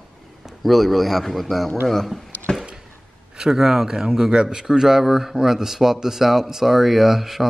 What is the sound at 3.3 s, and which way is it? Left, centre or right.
Speech, centre.